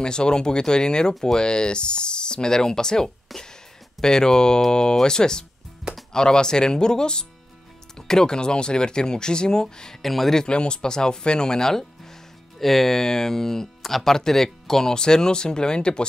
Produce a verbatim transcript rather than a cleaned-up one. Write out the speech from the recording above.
Me sobra un poquito de dinero, pues me daré un paseo. Pero eso es. Ahora va a ser en Burgos. Creo que nos vamos a divertir muchísimo. En Madrid lo hemos pasado fenomenal. Eh, aparte de conocernos simplemente, pues.